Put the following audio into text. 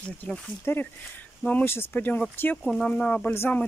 Обязательно в комментариях. Ну а мы сейчас пойдем в аптеку. Нам на бальзамы.